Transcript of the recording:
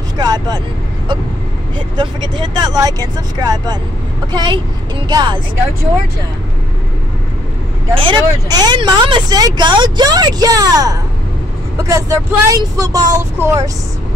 Subscribe button. Oh, don't forget to hit that like and subscribe button. Okay? And guys. And go Georgia. Go Georgia. And Mama said go Georgia! Because they're playing football, of course.